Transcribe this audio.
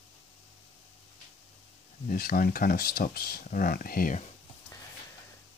This line kind of stops around here.